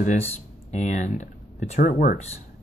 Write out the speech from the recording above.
This, and the turret works.